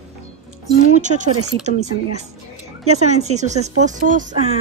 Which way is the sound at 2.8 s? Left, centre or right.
Right.